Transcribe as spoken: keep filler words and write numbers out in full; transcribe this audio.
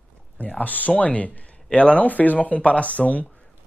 A Sony, ela não fez uma comparação.